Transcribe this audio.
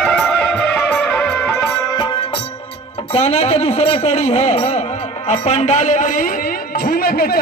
गाना के दूसरा कड़ी है आ पंडाल बड़ी झूमे के।